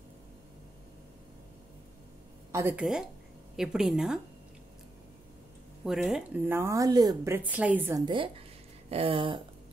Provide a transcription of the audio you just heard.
அதுக்கு எப்படின்னா ஒரு 4 பிரெட் ஸ்லைஸ் வந்து